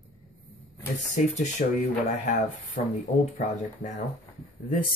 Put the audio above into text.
It's safe to show you what I have from the old project now. This